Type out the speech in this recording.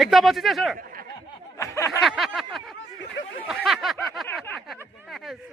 Ekta bachise, sir.